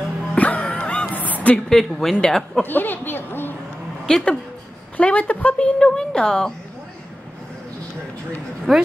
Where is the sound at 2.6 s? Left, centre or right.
Left.